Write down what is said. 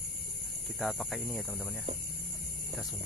Kita pakai ini ya teman-teman ya. Kita.